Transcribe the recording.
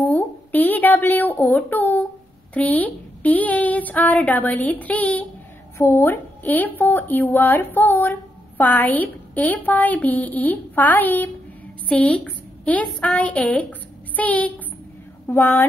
2 TWO 2, 3 THREE 3, 4 FOUR 4, 5 FIVE 5, 6 SIX 6, 1.